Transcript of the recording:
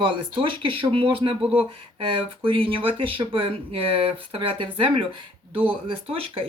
Два листочки, щоб можна було вкорінювати, щоб вставляти в землю до листочка.